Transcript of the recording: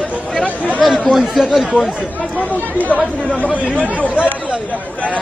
Akali konse, akali konse.